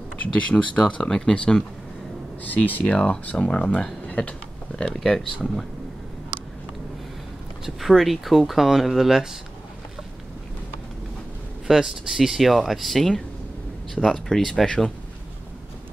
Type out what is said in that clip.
Traditional startup mechanism, CCR somewhere on the head. There we go, somewhere. It's a pretty cool car nevertheless. First CCR I've seen, so that's pretty special.